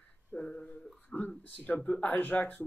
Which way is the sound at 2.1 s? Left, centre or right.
Left.